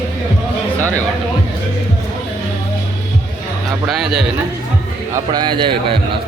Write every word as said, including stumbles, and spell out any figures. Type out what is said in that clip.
સારી હોટલ. આપણે અહીંયા જ આવીએ ને, આપણે અહીંયા જ આવીએ કાયમ નાસ્તો.